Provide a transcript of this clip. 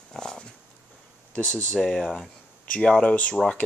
This is a Giottos Rocket